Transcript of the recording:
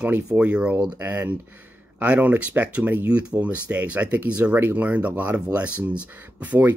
24-year-old, and I don't expect too many youthful mistakes. I think he's already learned a lot of lessons before he